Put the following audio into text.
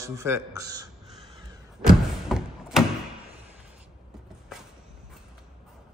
Fix.